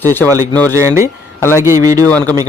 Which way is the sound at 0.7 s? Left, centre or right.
Centre.